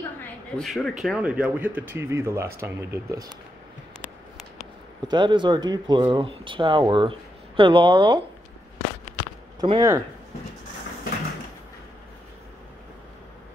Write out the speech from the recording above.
Behind us. We should have counted. Yeah, we hit the TV the last time we did this. But that is our Duplo tower. Hey, Laurel, come here.